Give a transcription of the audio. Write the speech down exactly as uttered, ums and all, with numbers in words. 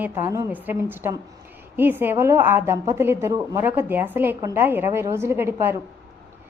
తాను విశ్రమించటం. ఈ సేవలో ఆ దంపతులిద్దరూ మరొక ధ్యాస లేకుండా ఇరవై రోజులు గడిపారు.